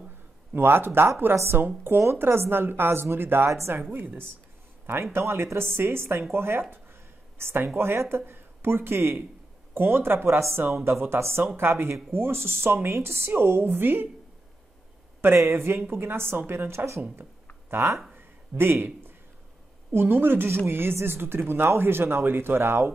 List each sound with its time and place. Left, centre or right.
0.5 s speech: right
5.1 s speech: right
15.2 s speech: right
18.1 s a sound: right
19.9 s speech: right